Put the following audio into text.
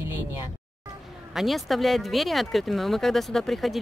Они оставляют двери открытыми. Мы когда сюда приходили,